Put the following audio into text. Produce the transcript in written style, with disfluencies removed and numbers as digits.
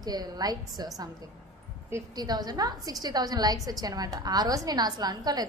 Likes something 50,000 60,000 likes వచ్చాయి అనమాట. ఆ రోజు నేను అసలు అనుకోలేదు.